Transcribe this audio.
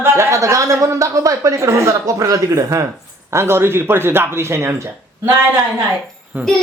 एखादं गाणं म्हणून दाखव बाय, पलीकडे होऊन जरा कोपऱ्याला तिकडं. हा, अंगावर येशील पडशील गाप दिशाने आमच्या. नाही नाही नाही.